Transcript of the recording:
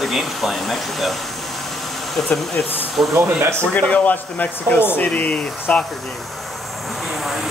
The game's playing in Mexico. We're going to Mexico? We're going to go watch the Mexico City soccer game.